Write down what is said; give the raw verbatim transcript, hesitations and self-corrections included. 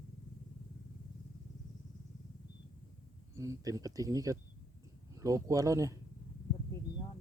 อืมเต็มกระติกนี่ก็ โลกว่าแล้วเนี่ย บ่เต็มย้อน.